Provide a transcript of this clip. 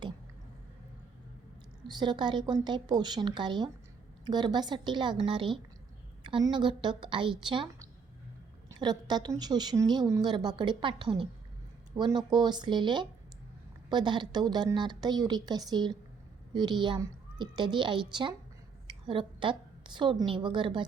दुसरं कार्य कोणतं आहे? पोषण कार्य. गर्भासाठी लागणारे अन्नघटक आईच्या रक्तातून शोषून घेऊन गर्भाकडे पाठवणे व नको असलेले पदार्थ, उदाहरणार्थ uric acid, urea इत्यादी आईच्या रक्तात सोडणे व गर्भाच्या.